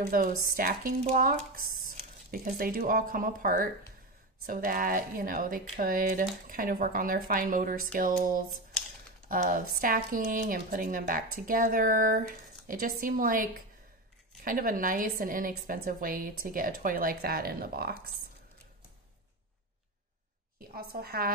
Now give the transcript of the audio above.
Those stacking blocks, because they do all come apart, so that, you know, they could kind of work on their fine motor skills of stacking and putting them back together. It just seemed like kind of a nice and inexpensive way to get a toy like that in the box. He also